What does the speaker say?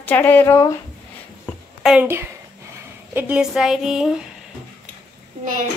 चढ़े row and idli Sairi.